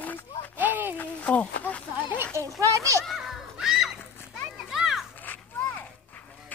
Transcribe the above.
Oh.